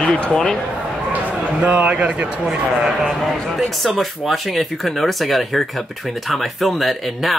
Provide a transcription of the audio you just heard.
You do 20? No, I got to get 25 on those. Thanks so much for watching, and if you couldn't notice, I got a haircut between the time I filmed that and now.